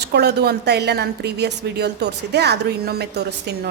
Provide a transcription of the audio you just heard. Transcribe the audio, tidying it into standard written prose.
ಹಚ್ಕೊಳ್ಳೋದು ಅಂತ ಎಲ್ಲ ನಾನು ಪ್ರೀವಿಯಸ್ ವಿಡಿಯೋಲಿ ತೋರಿಸಿದ್ದೆ, ಆದರೂ ಇನ್ನೊಮ್ಮೆ ತೋರಿಸ್ತೀನಿ.